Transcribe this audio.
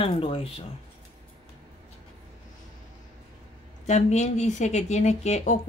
Eso. También dice que tienes que